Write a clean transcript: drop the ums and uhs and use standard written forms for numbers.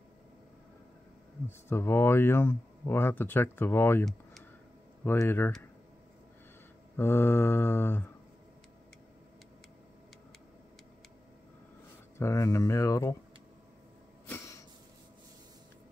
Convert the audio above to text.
It's the volume. We'll have to check the volume later. Is that in the middle?